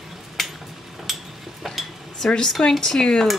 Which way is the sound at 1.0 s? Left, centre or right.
Centre.